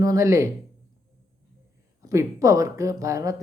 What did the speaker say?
എന്നല്ലേ? അപ്പോൾ ഇപ്പോൾ അവർക്ക് ഭരണത്തിൽ.